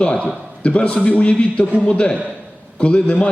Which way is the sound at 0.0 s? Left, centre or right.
Left.